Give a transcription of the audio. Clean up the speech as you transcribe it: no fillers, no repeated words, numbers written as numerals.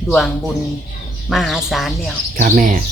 ดวงบุญมหาศาลแล้ว ครับแม่